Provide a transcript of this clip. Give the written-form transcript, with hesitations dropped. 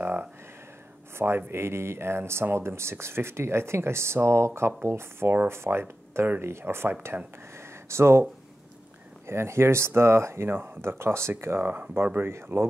580, and some of them 650. I think I saw a couple for 530 or 510. So, and here's the, you know, the classic Burberry logo.